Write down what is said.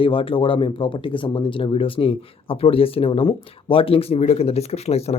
వాటిలో కూడా మేము ప్రాపర్టీకి సంబంధించిన వీడియోస్ని అప్లోడ్ చేస్తూనే ఉన్నాము. వాటి లింక్స్ని వీడియో కింద డిస్క్రిప్షన్లో ఇస్తాను.